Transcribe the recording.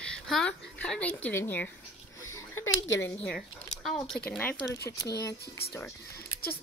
Huh? How did they get in here? How did they get in here? I'll take a nice little trip to the antique store. Just